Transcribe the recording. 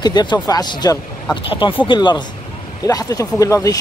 كي درتهم في الشجر راك تحطهم فوق الأرض، الا حطيتهم فوق الأرض.